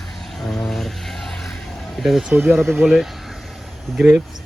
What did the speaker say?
আর এটাকে সৌদি আরবে বলে গ্রেপস।